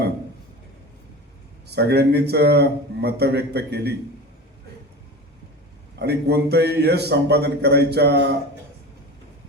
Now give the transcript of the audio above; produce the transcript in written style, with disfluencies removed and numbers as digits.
सगळ्यांनीच मतं व्यक्त केली आणि कोणतंही यश संपादन करायच्या.